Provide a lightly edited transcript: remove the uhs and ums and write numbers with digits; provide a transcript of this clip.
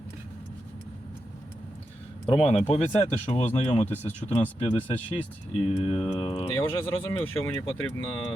Романе, пообіцяйте, що ви ознайомитеся з 1456 і Я вже зрозумів, що мені потрібно.